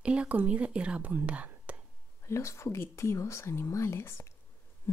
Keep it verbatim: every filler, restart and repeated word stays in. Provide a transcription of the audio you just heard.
Y la comida era abundante. Los fugitivos animales.